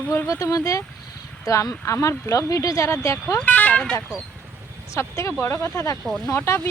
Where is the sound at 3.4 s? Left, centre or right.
Centre.